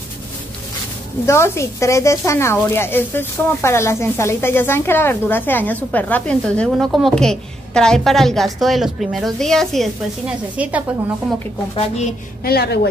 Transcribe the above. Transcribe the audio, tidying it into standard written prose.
2 y 3 de zanahoria. Esto es como para las ensaladitas. Ya saben que la verdura se daña súper rápido, entonces uno como que trae para el gasto de los primeros días y después si necesita, pues uno como que compra allí en la revuelta.